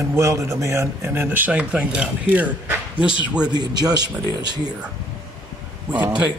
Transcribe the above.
And welded them in. And then the same thing down here. This is where the adjustment is here. We could take.